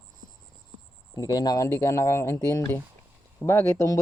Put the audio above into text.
Hindi ka nakakaintindi. Sabagay, tomboy.